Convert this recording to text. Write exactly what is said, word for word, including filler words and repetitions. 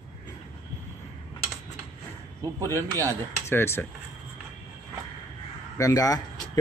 Super எலும்பிங்க அது. சரி சரி. கங்கா.